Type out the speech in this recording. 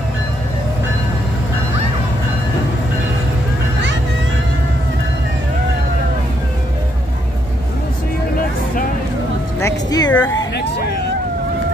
We'll see you next time. Next year. Next year.